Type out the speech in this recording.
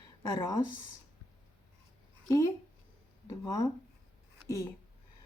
Раз і два і.